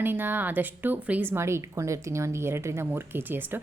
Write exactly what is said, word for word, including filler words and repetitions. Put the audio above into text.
ಆದಷ್ಟು ಫ್ರೀಸ್ ಮಾಡಿ ಇಟ್ಕೊಂಡಿರ್ತೀನಿ, ಒಂದು ಎರಡರಿಂದ ಮೂರು ಕೆ ಜಿಯಷ್ಟು.